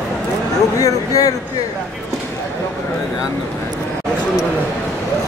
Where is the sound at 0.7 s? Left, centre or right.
Left.